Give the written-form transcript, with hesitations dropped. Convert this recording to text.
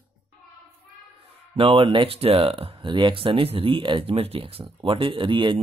Now our next reaction is rearrangement reaction. What is rearrangement?